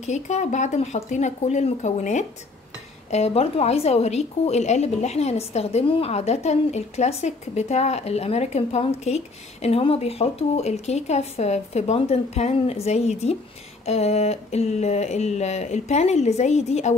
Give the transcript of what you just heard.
كيكة بعد ما حطينا كل المكونات. برضو عايزة اوريكم القالب اللي إحنا هنستخدمه. عادة الكلاسيك بتاع ال American pound cake ان هما بيحطوا الكيكة في fondant pan زي دي. ال pan اللي زي دي أو.